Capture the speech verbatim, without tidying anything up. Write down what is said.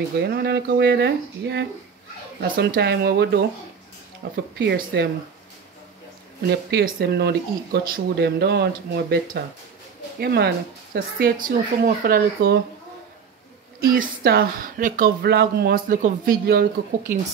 You know that little way there? Yeah. And sometimes what we do, I have to pierce them. When you pierce them now, the heat go through them, don't more better. Yeah, man. So stay tuned for more for the little Easter, little vlogmas, little video, little cooking.